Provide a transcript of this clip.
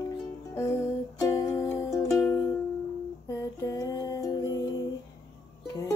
Adeli, Adeli.